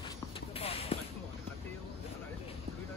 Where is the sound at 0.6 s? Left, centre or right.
Left.